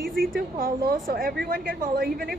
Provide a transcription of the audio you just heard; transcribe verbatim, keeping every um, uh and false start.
Easy to follow, so everyone can follow, even if